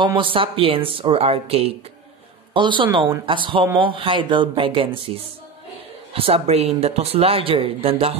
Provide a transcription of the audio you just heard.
Homo sapiens or archaic, also known as Homo heidelbergensis, has a brain that was larger than the